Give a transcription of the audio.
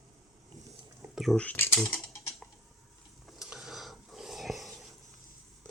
Трошечки.